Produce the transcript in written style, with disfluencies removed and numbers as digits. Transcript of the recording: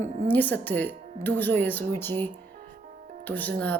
Niestety dużo jest ludzi, którzy na